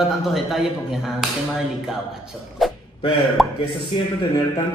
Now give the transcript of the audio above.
Tantos detalles porque es un tema delicado, cachorro. Pero, ¿qué se siente tener tantos